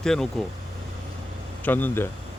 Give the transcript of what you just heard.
대놓고 잤는데.